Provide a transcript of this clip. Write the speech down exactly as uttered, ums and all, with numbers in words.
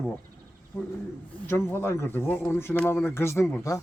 Bu. Bu camı falan kırdı bu. Onun için ben buna kızdım burada.